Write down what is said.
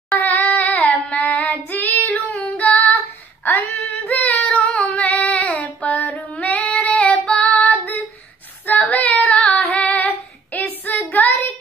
है। मैं जी लूंगा अंधेरों में, पर मेरे बाद सवेरा है। इस घर।